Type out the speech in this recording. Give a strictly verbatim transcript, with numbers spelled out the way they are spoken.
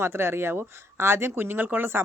മാത്രമേ അറിയാവൂ. ആദ്യം കുഞ്ഞുങ്ങൾക്കുള്ള.